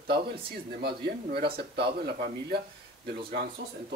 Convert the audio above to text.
El cisne más bien, no era aceptado en la familia de los gansos.